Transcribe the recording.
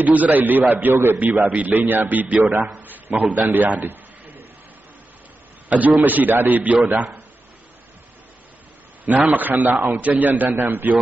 ဒုစရိုက်၄ပါးပြောခဲ့ပြီးပါပြီ။လိမ်ညာပြီးပြောတာမဟုတ်တန်တရားတွေအကျိုးမရှိတာတွေပြောတာနားမခံသာအောင်ကြမ်းကြမ်းတမ်းတမ်းပြော။